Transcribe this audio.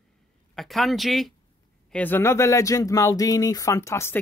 Akanji. Here's another legend, Maldini. Fantastic.